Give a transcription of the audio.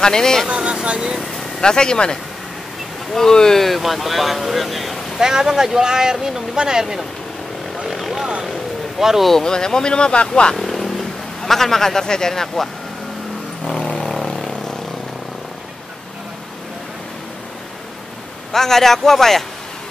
Makan ini rasanya? Rasanya gimana? Wih, mantep banget. Saya ngapa nggak jual air minum? Di mana air minum? Warung. Saya mau minum apa? Aqua. Makan, makan, ntar saya cariin aqua. Pak, nggak ada aqua, Pak ya?